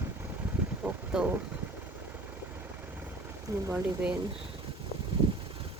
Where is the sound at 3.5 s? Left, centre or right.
Right.